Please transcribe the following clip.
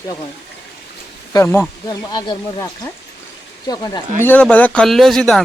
ઘરમાં. ઘરમાં, આ ઘરમાં રાખા ચોકન રાખા. બીજા તો બધા ખલ્યો છે તાણ.